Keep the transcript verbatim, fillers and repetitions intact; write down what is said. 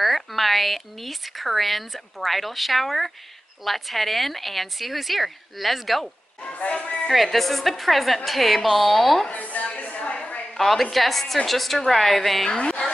My niece Corinne's bridal shower. Let's head in and see who's here. Let's go. All right, this is the present table. All the guests are just arriving.